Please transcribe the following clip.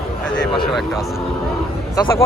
এই যে এই পাশেও একটা আছে। চাচা।